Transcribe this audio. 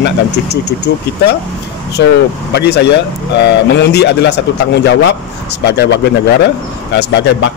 Dan cucu-cucu kita. So bagi saya, mengundi adalah satu tanggungjawab sebagai warga negara dan sebagai.